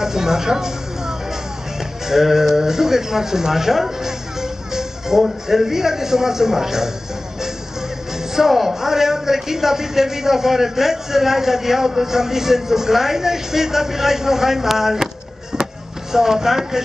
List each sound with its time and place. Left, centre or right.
0.0 s speech: centre
8.4 s speech: centre
15.5 s chop: centre